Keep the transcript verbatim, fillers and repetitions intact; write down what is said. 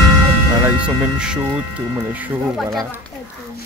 Voilà, ils sont même chauds, tout le monde est chaud, voilà.